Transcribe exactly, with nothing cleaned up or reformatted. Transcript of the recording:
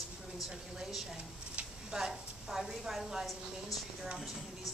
Improving circulation. But by revitalizing Main Street, there are opportunities.